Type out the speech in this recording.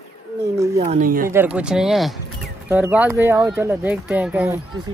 नहीं, यहाँ नहीं है, इधर कुछ नहीं है। तो अरबाज भाई आओ, चलो देखते हैं कहीं।